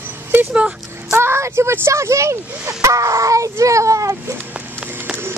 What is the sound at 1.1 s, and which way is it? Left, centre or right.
Speech, right.